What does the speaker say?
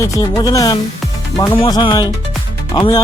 বুঝলেন বাঘমশাই? আমি।